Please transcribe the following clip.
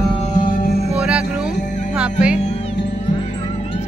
मोरा ग्रूम वहाँ पे।